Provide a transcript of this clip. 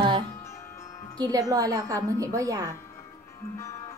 กินเรียบร้อยแล้วค่ะ มื้อนี้บ่อยาก